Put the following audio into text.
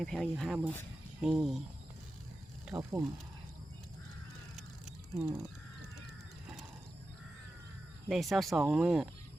แพ้วอยู่ห้าเบิ่งนี่ ท่อพุ่ม ได้22 มือ